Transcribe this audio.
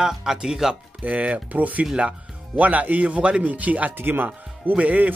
A tigi ka profil la, wala i ye vocal min ci a tigi ma, ou bien e ye.